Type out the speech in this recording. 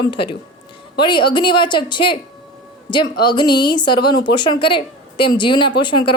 ઠર્યું. વળી અગ્નિવાચક છે. જેમ અગ્નિ સર્વનું પોષણ કરે તેમ જીવના પોષણ કરવા.